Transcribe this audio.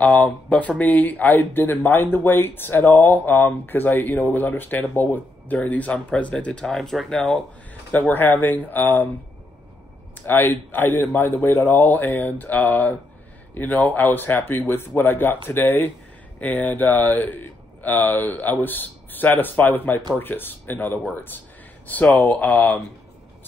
But for me, I didn't mind the wait at all, because it was understandable during these unprecedented times right now that we're having. I didn't mind the wait at all, and I was happy with what I got today, and I was satisfied with my purchase, in other words. So